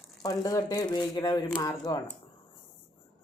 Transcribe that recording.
പണ്ട് തൊട്ടേ ഉപയോഗിക്കുന്ന ഒരു മാർഗമാണ്.